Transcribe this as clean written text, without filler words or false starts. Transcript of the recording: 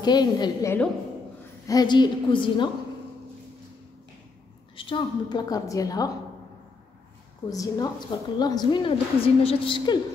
كاين العلو. هذه الكوزينة، شفتوها من البلاكار ديالها، كوزينه تبارك الله زوينة. هاد الكوزينة جات في شكل.